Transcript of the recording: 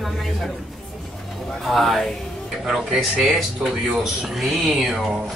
Ay, pero ¿qué es esto, Dios mío?